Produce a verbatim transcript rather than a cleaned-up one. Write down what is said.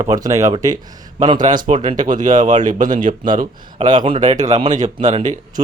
పడుతున్నాయి కాబట్టి మనం ట్రాన్స్పోర్ట్ అంటే కొద్దిగా వాళ్ళు ఇబ్బంది అని చెప్తున్నారు. అలా కాకుండా డైరెక్ట్గా రమ్మని చెప్తున్నారండి.